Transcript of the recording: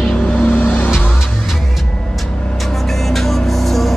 (no speech)